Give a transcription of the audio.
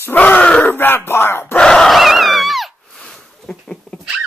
Burn, vampire, burn!